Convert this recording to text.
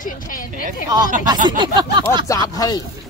哦，哦，集氣。